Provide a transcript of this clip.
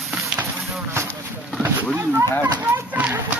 What do you have?